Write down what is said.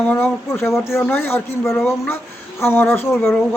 আমার পয়সা পাতিও নাই, আর কিনবার অভাব না, আমার আর চলবার।